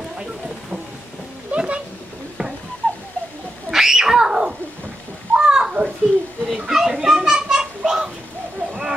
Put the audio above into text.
Oh! Oh, jeez. Did it get your hand?